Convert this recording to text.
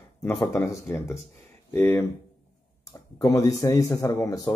No faltan esos clientes. Como dice César Gómez.